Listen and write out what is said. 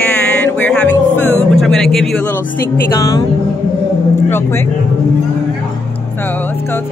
And we're having food, which I'm gonna give you a little sneak peek on real quick. So let's go.